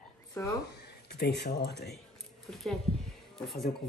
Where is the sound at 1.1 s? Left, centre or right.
Left.